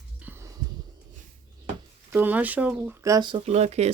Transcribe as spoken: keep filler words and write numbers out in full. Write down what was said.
তোমার সব গাছ।